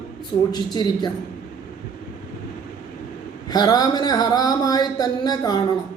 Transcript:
സൂക്ഷിച്ചിരിക്കണം. ഹറാമിനെ ഹറാമായി തന്നെ കാണണം.